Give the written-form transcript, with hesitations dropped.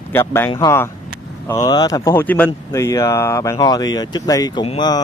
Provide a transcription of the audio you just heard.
Gặp bạn Hòa ở thành phố Hồ Chí Minh. Thì bạn Hòa thì trước đây cũng